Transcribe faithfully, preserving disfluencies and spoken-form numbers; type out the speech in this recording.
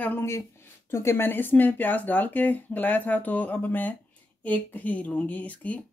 कर लूँगी, क्योंकि मैंने इसमें प्याज डाल के गलाया था, तो अब मैं एक ही लूँगी इसकी।